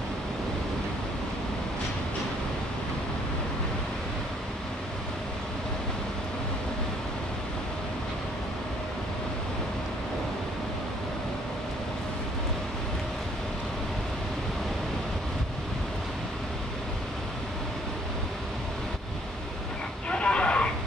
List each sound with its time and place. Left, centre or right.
20.1 s vehicle: centre